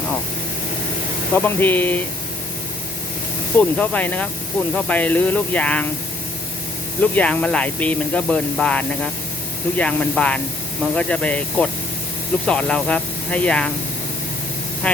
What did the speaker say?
ออก เพราะบางที ฝุ่นเข้าไปนะครับ ฝุ่นเข้าไปหรือลูกยาง ลูกยางมันหลายปีมันก็เบิร์นบานนะครับ ลูกยางมันบาน มันก็จะไปกด ลูกศรเราครับ ให้ยาง